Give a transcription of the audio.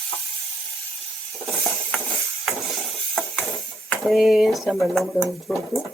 ലേശം വെള്ളം കൂടെ ഒഴിച്ചു കൊടുത്തു.